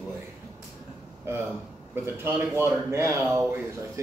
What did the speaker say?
But the tonic water now is, I think,